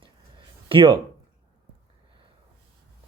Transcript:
기역.